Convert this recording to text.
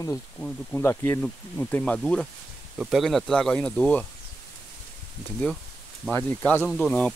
Quando aqui não tem madura, eu pego e ainda trago ainda, doa. Entendeu? Mas de casa eu não dou não.